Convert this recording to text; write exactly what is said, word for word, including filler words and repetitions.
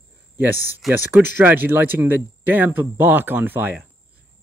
Yes, yes, good strategy, lighting the damp bark on fire.